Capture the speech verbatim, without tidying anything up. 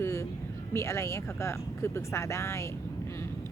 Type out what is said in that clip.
มีอะไรเงี้ยเขาก็คือปรึกษาได้อืม